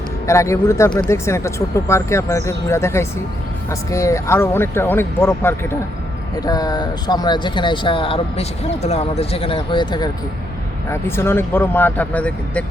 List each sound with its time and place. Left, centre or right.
0.3 s speech: centre
11.1 s speech: centre